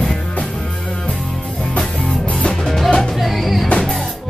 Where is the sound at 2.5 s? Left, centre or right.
Centre.